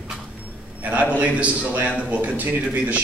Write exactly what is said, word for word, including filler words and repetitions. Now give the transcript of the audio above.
And I believe this is a land that will continue to be the